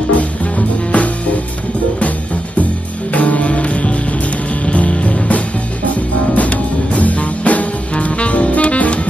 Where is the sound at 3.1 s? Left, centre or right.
Left.